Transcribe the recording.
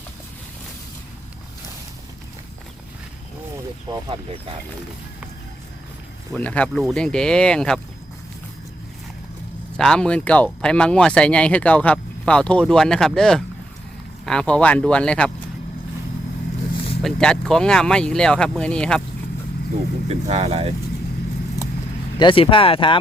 โอ้เฮ็ดพอพันธุ์ได้การมันดิ คุณนะครับ ลูกแดงๆครับ39,000ไผมางัวใส่ใหญ่คือเก่าครับเฝ้าโทษด่วนนะครับ เด้อหาพอว่านด่วนเลยครับเป็นจัดของงามมาอีกแล้วครับมือนี้ครับ ลูกมันเป็นท่าอะไร เดี๋ยวสิผ้าถาม